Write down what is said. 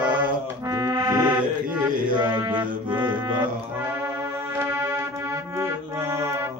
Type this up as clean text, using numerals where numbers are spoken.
देखे अजब।